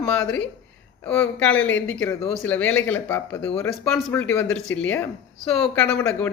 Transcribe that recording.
மாதிரி காலையில் எந்திக்கிறதோ, சில வேலைகளை பார்ப்பது, ஒரு ரெஸ்பான்சிபிலிட்டி வந்துருச்சு இல்லையா? ஸோ கணவனை.